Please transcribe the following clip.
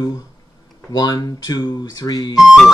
1, 2, 3, 4.